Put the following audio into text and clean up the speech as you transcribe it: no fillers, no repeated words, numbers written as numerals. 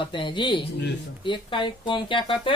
कहते हैं जी। एक का एक को हम क्या कहते हैं?